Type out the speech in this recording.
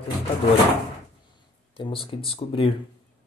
Apresentadora. Temos que descobrir.